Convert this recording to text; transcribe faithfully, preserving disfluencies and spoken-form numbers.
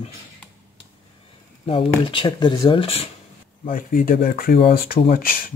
Now we will check the results. Might be the battery was too much.